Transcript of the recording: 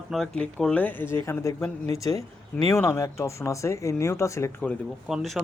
আপনারা ক্লিক করলে এই যে এখানে দেখবেন নিচে নিউ নামে একটা অপশন আছে, এই নিউটা সিলেক্ট করে দেব। কন্ডিশন।